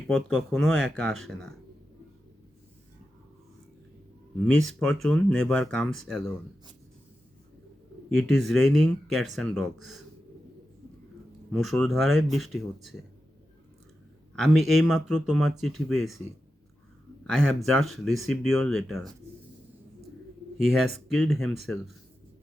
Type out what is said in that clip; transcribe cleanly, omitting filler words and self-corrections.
বিপদ কখনো একা আসে না। Misfortune never comes alone. It is raining cats and dogs. মুষলধারে বৃষ্টি হচ্ছে। আমি এইমাত্র তোমার চিঠি পেয়েছি। I have just received your letter. He has killed himself.